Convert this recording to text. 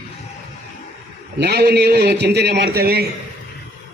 ನಾವು ನೀವು ಚಿಂತನೆ ಮಾಡ್ತೇವೆ.